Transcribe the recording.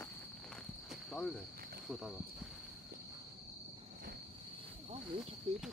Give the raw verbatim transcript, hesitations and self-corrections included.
잘래. 그러다가. 아, 왜 자꾸 이래.